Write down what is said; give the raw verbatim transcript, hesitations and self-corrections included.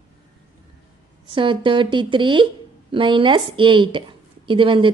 So thirty three minus eight இது வந்து.